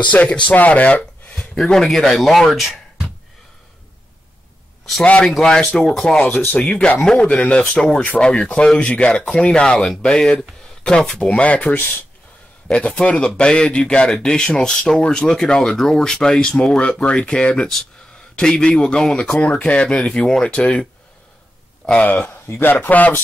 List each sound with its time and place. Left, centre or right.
0.1 s speech: left
1.3 s a sound: centre
1.6 s speech: centre
5.4 s speech: centre
6.4 s speech: left
12.6 s speech: left
22.0 s speech: left